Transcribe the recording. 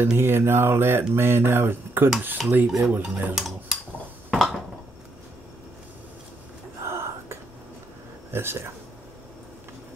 In here and all that, man, I couldn't sleep. It was miserable. Fuck. That's there.